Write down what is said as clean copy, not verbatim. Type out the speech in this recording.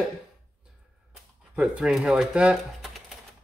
Put 3 in here like that.